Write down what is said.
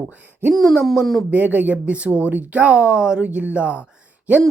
ಇನ್ನು ನಮ್ಮನ್ನು ಬೇಗ ಎಬ್ಬಿಸುವವರು ಯಾರೂ ಇಲ್ಲ. ಎಂದು.